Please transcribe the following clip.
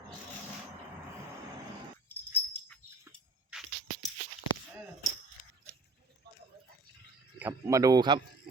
ครับมาดูครับ